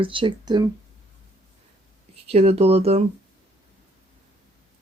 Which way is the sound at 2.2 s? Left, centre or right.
Right.